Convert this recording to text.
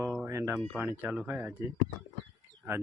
એંડામાં પાણી ચાલુ હોય આજે.